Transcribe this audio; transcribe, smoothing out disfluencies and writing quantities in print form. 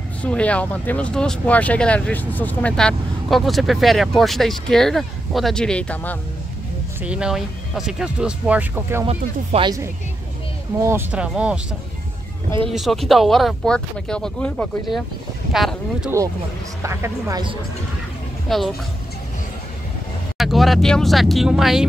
Surreal, mano. Temos duas Porsche aí, galera. Deixa nos seus comentários qual que você prefere, a Porsche da esquerda ou da direita, mano. Não sei não, hein. Eu sei que as duas Porsche, qualquer uma tanto faz, velho. Mostra, mostra. Olha isso, que da hora a porta, como é que é o bagulho? O bagulho é, cara, muito louco, mano. Destaca demais isso. É louco. Agora temos aqui uma